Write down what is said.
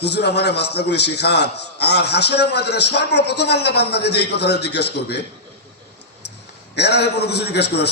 হুজুর আমার মাসলাগুলি শিখান। আর হাসরের ময়দানে সর্বপ্রথম আল্লাহ বান্দাকে যে এই কথাটা জিজ্ঞেস করবে, এর আগে কোনো কিছু জিজ্ঞেস করবে।